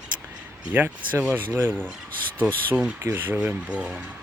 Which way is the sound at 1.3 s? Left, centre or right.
Right.